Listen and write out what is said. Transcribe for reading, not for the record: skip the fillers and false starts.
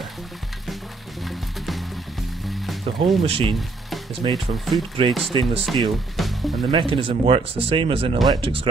The whole machine is made from food-grade stainless steel, and the mechanism works the same as an electric.